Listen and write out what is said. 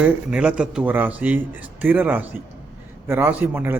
நிலத்தத்துவ ராசி, ஸ்திர ராசி. இந்த ராசி மண்டல.